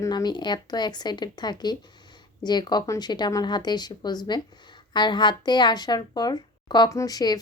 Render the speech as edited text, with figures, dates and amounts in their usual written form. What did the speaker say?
আমি এত এক্সাইটেড থাকি যে কখন সেটা আমার হাতে এসে পৌঁছবে, আর হাতে আসার পর কখন সে।